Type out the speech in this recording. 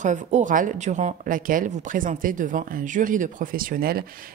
Orale durant laquelle vous présentez devant un jury de professionnels.